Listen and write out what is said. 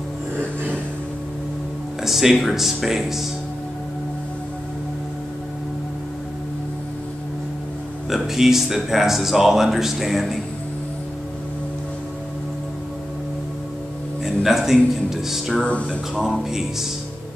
A sacred space. The peace that passes all understanding, and nothing can disturb the calm peace.